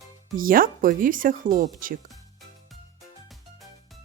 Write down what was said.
Як повівся хлопчик?